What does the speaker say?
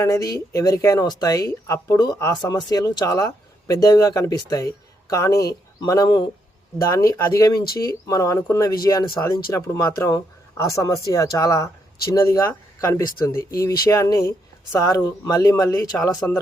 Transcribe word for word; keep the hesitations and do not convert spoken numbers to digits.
అనేది ఎవరికైనా వస్తాయి. అప్పుడు ఆ సమస్యలు చాలా పెద్దవిగా కనిపిస్తాయి. కానీ మనము దాన్ని అధిగమించి మనం అనుకున్న విజయాన్ని సాధించినప్పుడు మాత్రం ఆ సమస్య చాలా చిన్నదిగా కనిపిస్తుంది. ఈ విషయాన్ని సారు మళ్ళీ మళ్ళీ చాలా సందర్భ.